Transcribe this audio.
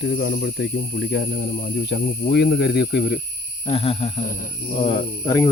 ഇത് കാണുമ്പോഴത്തേക്കും പുള്ളിക്കാരൻ അങ്ങനെ മാന്തി വെച്ച് അങ്ങ് പോയി എന്ന് കരുതിയൊക്കെ ഇവർ ഇറങ്ങി.